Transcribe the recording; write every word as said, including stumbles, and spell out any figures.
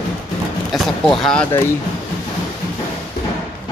Essa porrada aí.